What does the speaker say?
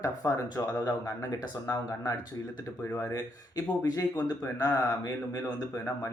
டஃப்பாக இருந்துச்சோ, அதாவது அவங்க அண்ணன் கிட்ட சொன்னால் அவங்க அண்ணன் அடிச்சு இழுத்துட்டு போயிடுவார். இப்போ விஜய்க்கு வந்து இப்போ என்ன மேலும் மேலும் வந்து இப்போ என்ன.